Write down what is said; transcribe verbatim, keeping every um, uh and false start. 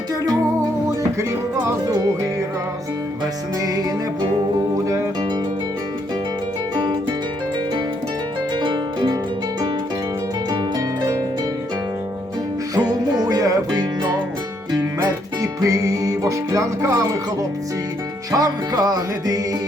Люди, крім вас другий раз весни не буде. Шумує вино, і мед, і пиво, шклянками хлопці, чарка не.